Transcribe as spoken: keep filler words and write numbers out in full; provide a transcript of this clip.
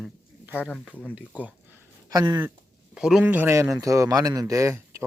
파란 부분도 있고, 한 보름 전에는 더 많았는데.